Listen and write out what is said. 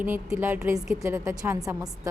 तिला ड्रेस घेतलेला होता छानसा मस्त.